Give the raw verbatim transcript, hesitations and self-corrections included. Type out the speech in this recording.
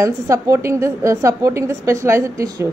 Supporting the uh, supporting the specialized tissues.